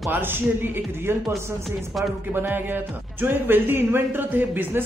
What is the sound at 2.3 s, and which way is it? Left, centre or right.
Speech, right.